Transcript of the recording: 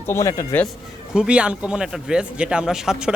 Common একটা dress, খুবই uncommon একটা ড্রেস, যেটা আমরা 700।